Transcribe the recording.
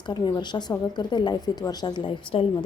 नमस्कार, मी वर्षा स्वागत करते लाईफ विथ वर्षाज लाईफस्टाईलमध्ये.